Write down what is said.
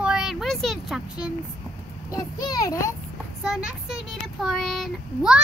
Pour in, where's the instructions? Yes, here it is. So next we need to pour in water.